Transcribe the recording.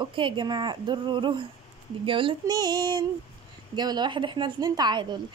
Okay يا جماعة، دور رورو، دي جولة 2، جولة 1، إحنا الاتنين تعادل.